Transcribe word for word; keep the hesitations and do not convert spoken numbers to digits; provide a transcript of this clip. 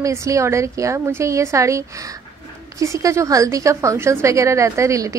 मैं इसलिए ऑर्डर किया, मुझे ये साड़ी किसी का जो हल्दी का फंक्शंस वगैरह रहता है रिलेटिव।